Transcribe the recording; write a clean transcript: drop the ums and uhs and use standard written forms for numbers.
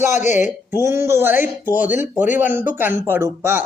అలాగే పూంగువలై పోదిల్ పొరివండు కన్పడుప్ప.